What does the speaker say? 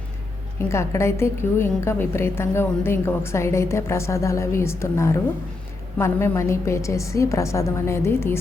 ఇంకా అక్కడైతే క్యూ ఇంకా విపరీతంగా ఉంది. ఇంకా ఒక సైడ్ అయితే ప్రసాదాలు అవి ఇస్తున్నారు. మనమే మనీ పే చేసి ప్రసాదం అనేది.